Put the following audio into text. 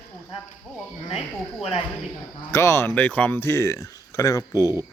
ปู่ทับปู่ไหนปู่ปู่อะไรไม่มี ก็ในความที่เขาเรียกว่าปู่